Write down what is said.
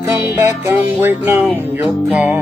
Come back, I'm waiting on your call.